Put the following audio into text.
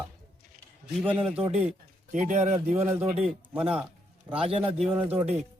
దీవెనలతోటి, కేటీఆర్ గారి దీవెనలతోటి, మన రాజన్న దీవెనలతోటి.